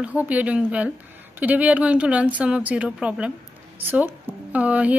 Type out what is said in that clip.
Hope you are doing well. Today we are going to learn sum of zero problem. So here